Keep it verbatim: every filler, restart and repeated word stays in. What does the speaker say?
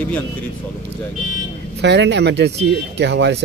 भी अनकरीब सॉल्व हो जाएगा। Fire and emergency के हवाले से।